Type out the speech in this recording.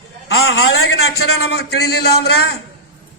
ಆ ಹಾಳ್ಯಾಗಿನ ಅಕ್ಷರ ನಮಗ್ ತಿಳಿಲಿಲ್ಲ ಅಂದ್ರ.